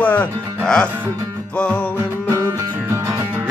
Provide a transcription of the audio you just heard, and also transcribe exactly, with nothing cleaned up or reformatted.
Why I shouldn't fall in love with you.